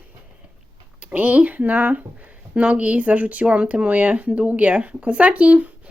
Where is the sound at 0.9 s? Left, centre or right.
Right.